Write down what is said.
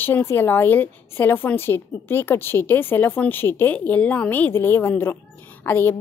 Essential oil, cellophane sheet, precut sheet, cellophane sheet எல்லாமே இதிலேயே வந்துடும். அதை எப்படி